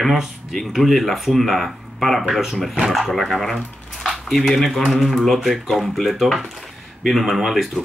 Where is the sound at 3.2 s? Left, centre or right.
Centre.